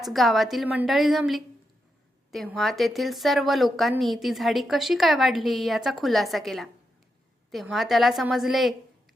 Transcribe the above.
गावातील मंडळी जमली. तेव्हा तेथील सर्व लोकांनी ती झाडी कशी काय वाढली याचा खुलासा केला. तेव्हा त्याला समजले.